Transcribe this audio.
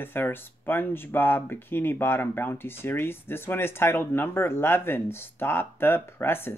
With our SpongeBob Bikini Bottom Bounty Series. This one is titled Number 11, Stop the Presses.